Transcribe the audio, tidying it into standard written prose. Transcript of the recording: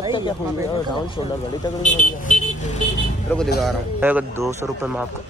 क्या down shoulder बड़ी तगड़ी है भैया, रुको दिखा रहा हूँ। 200 रुपये में आपको।